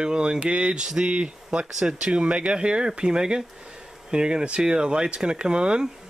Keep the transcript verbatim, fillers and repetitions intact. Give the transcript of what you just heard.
We will engage the Lexa two Mega here, P Mega, and you're going to see the light's going to come on.